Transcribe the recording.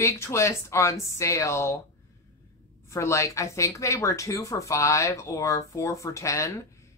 Big Twist on sale for like, I think they were 2 for $5 or 4 for $10.